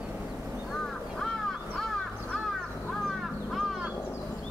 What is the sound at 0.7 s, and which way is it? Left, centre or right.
Crow, centre.